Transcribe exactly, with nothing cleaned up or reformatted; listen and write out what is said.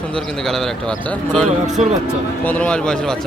সুন্দর কিন্তু গালাবের একটা বাচ্চা, মোটামুটি একশোর বাচ্চা। পনেরো মাস বয়সের বাচ্চা।